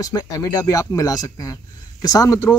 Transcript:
इसमें एमिडा भी आप मिला सकते हैं। किसान मित्रों,